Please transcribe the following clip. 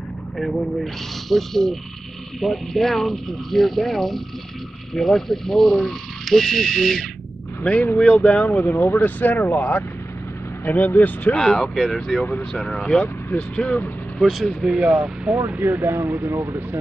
And when we push the button down, the gear down, the electric motor pushes the main wheel down with an over to center lock. And then this tube. Ah, okay, there's the over the center. Yep, this tube pushes the forward gear down with an over to center.